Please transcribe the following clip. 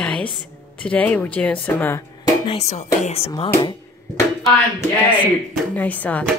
Guys, today we're doing some nice old ASMR. I'm gay! Nice.